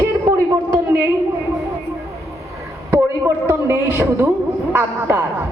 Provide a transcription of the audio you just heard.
পরিবর্তন নেই, পরিবর্তন নেই শুধু আত্মার।